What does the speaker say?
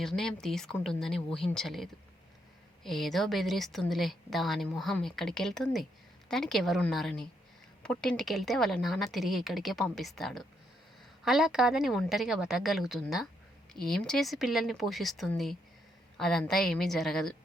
నిర్ణయం తీసుకుంటుందని ఊహించలేదు. ఏదో బెదిరిస్తుందిలే, దాని మొహం ఎక్కడికెళ్తుంది, దానికి ఎవరున్నారని. పుట్టింటికెళ్తే వాళ్ళ నాన్న తిరిగి ఇక్కడికే పంపిస్తాడు. అలా కాదని ఒంటరిగా బతకగలుగుతుందా? ఏం చేసి పిల్లల్ని పోషిస్తుంది? అదంతా ఏమీ జరగదు.